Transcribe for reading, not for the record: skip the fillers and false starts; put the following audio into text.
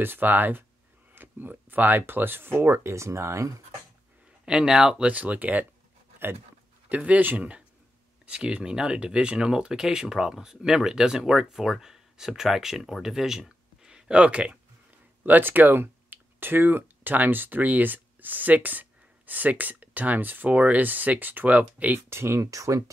Is 5. 5 plus 4 is 9. And now let's look at a division. Excuse me, not a division, a multiplication problem. Remember, it doesn't work for subtraction or division. Okay, let's go. 2 times 3 is 6. 6 times 4 is 6, 12, 18, 20.